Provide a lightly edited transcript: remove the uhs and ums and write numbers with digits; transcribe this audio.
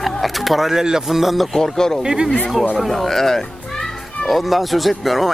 Artık paralel lafından da korkar oldum bu Hepimiz korkar arada. olduk. Evet. Ondan söz etmiyorum ama.